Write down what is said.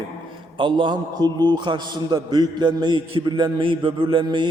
Allah'ın kulluğu karşısında büyüklenmeyi, kibirlenmeyi, böbürlenmeyi,